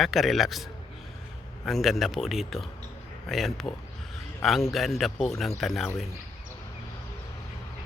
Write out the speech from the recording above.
Nakaka-relax. Ang ganda po dito. Ayan po. Ang ganda po ng tanawin.